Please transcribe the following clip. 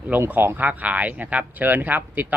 ลงของค้าขายนะครับ เชิญครับติดต่อ